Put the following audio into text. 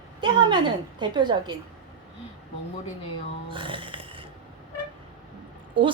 때 하면은 대표적인 먹물이네요.